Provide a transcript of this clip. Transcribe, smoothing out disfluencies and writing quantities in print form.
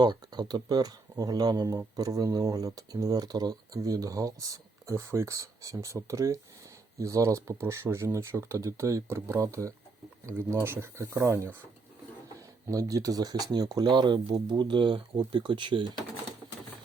Так, а тепер оглянемо первинний огляд інвертора від GALS FX703. І зараз попрошу жіночок та дітей прибрати від наших екранів. Надіти захисні окуляри, бо буде опік очей.